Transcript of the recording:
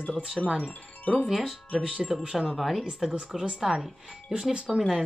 Do otrzymania. Również, żebyście to uszanowali i z tego skorzystali. Już nie wspominając